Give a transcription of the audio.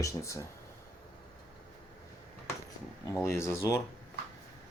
Столешниці. Малий зазор.